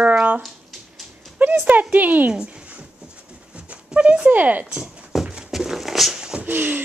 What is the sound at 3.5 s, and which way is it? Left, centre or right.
Dog, right.